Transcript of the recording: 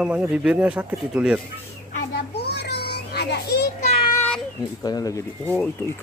Namanya bibirnya sakit itu, lihat. Ada burung, ada ikan. Ini ikannya lagi di. Oh, itu ikan.